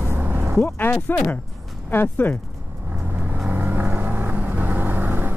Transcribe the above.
वो ऐसे है, ऐसे।